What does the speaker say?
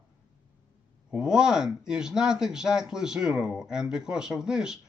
1 is not exactly 0, and because of this,